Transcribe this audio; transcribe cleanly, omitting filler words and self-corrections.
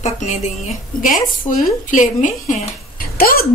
पकने देंगे। Gas full flame में है। तो।